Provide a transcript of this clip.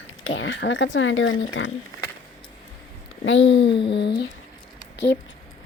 แกะนะคะแล้วก็จะมาดูอันนี้กัน นี่ กิฟ